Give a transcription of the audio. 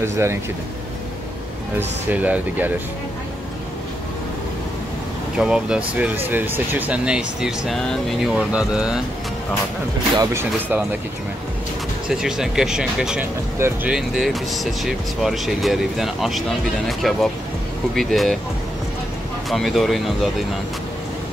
Özlərinkidir. Öz şeyləri də gəlir. Kabab da sveji sveji. Seçirsən nə istəyirsən, menyu oradadır. Rahat. Обычно restorandakı kimi. Seçirsən qəşəng-qəşəng ətlərcə. İndi biz seçib sifariş eləyərik. Bir dənə aşla, bir dənə kebab kubide. Pomidoru ilə, zadı ilə.